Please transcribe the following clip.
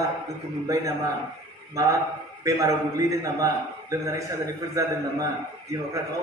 दुखु मोनबाय नामा, मा बेमाराव गोग्लैदों नामा, लोमजानाय साजानायफोर जादों नामा, बिमाफ्रा गाव।